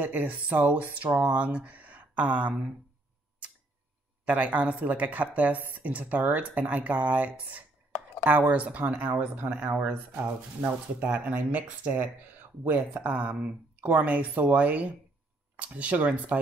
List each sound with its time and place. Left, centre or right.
0.0 s speech: right
4.3 s speech: right